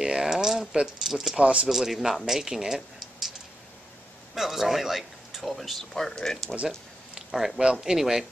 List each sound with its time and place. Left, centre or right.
0.0 s speech: centre
1.4 s a man's voice: right
1.7 s speech: centre
4.4 s speech: centre
7.2 s speech: centre